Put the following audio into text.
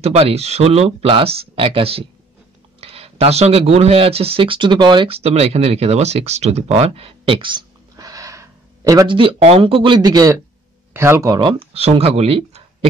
পারি 16 প্লাস 81, তার সঙ্গে গুণ হয়ে আছে 6 to the power x, তোমরা এখানে লিখে দেবো 6 to the power x। এবার যদি অঙ্কগুলির দিকে খেয়াল করো, সংখ্যাগুলি।